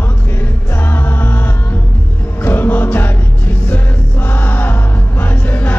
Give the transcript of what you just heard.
Rentré tard. Comment t'habilles-tu ce soir? Moi je.